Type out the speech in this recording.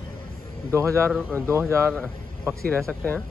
2000 पक्षी रह सकते हैं।